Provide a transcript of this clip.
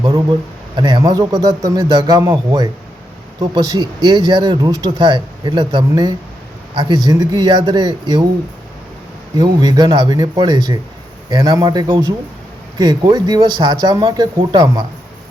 બરાબર? અને એમાં જો કદાચ તમે દગામાં હોય તો પછી એ જ્યારે રુષ્ટ થાય એટલે તમને આખી જિંદગી યાદ રહે એવું વિઘ્ન આવીને પડે છે. એના માટે કહું છું કે કોઈ દિવસ સાચામાં કે ખોટામાં.